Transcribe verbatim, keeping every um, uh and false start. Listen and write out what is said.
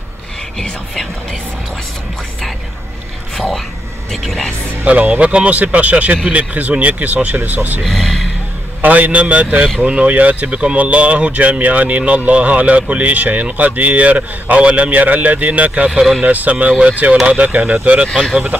Ils les enferment dans des endroits sombres, sales, froids, dégueulasses. Alors, on va commencer par chercher tous les prisonniers qui sont chez les sorciers. أينما تكونوا يأت بكم الله جميعا إن الله على كل شيء قدير. أولم ير الذين كفروا أن السماوات والأرض كانتا رتقا.